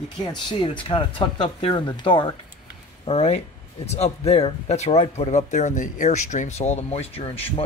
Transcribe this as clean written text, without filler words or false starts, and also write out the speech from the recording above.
You can't see it. It's kind of tucked up there in the dark. All right. It's up there. That's where I'd put it, up there in the airstream, so all the moisture and schmutz.